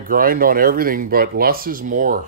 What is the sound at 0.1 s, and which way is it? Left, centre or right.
Speech, right.